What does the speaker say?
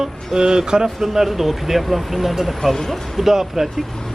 Kara fırınlarda da, o pide yapılan fırınlarda da kavrulur. Bu daha pratik.